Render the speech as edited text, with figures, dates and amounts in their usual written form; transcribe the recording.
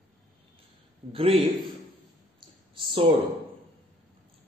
Grief, sorrow.